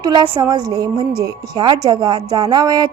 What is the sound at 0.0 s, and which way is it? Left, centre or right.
A woman's voice, centre.